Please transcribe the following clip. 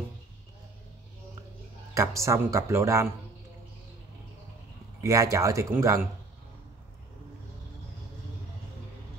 Cặp sông cặp lộ đan, ra chợ thì cũng gần.